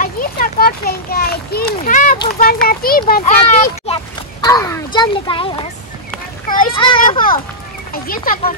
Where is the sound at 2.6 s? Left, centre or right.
Left.